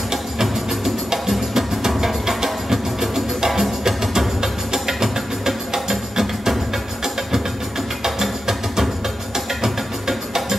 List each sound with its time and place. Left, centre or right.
0.1 s music: centre
8.0 s music: centre